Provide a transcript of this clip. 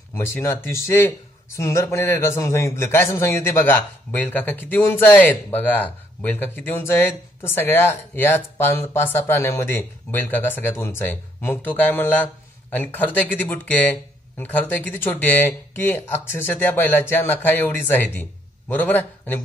म्हशीनं अतिशय सुंदरपणे रेडका समजून सांगितलं. काय समजून सांगितलं ते बघा. बैल काका किती उंच आहेत बघा, बैल काका किती उंच आहेत, तर सगळ्या याच पाच सहा प्राण्यामध्ये बैल काका सगळ्यात उंच आहे. मग तो काय म्हणला, आणि खारुताई किती बुटके आहे आणि खारुताई किती छोटी आहे की अक्षरशः त्या बैलाच्या नखा एवढीच आहे ती, बरोबर आहे. आणि